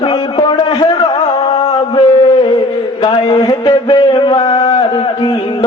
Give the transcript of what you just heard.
পড়ে রবে, গায়ে দেবে মার।